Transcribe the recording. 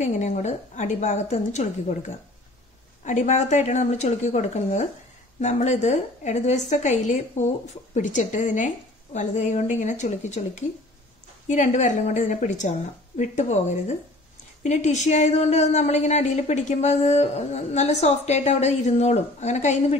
ഇങ്ങനെ അങ്ങോട്ട് അടിഭാഗത്ത് നിന്ന് ചുളുക്കി കൊടുക്കുക. അടിഭാഗത്തായിട്ടാണ് നമ്മൾ ചുളുക്കി കൊടുക്കുന്നത്. നമ്മളിത് ഇടതുവശത്തെ കയ്യിൽ പൂ പിടിച്ചിട്ട് ഇതിനെ വലത് കൈ കൊണ്ട് ഇങ്ങനെ ചുളുക്കി ചുളുക്കി ഈ രണ്ട് വിരലും കൊണ്ട് ഇതിനെ പിടിച്ചോളണം, വിട്ടു പോകരുത്. പിന്നെ ടിഷ്യൂ ആയതുകൊണ്ട് നമ്മളിങ്ങനെ അടിയിൽ പിടിക്കുമ്പോൾ അത് നല്ല സോഫ്റ്റായിട്ട് അവിടെ ഇരുന്നോളും. അങ്ങനെ കയ്യിൽ നിന്ന്.